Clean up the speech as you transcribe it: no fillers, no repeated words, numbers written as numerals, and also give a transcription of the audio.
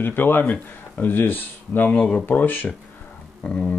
Перепелами здесь намного проще.